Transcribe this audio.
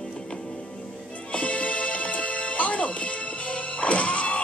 Arnold!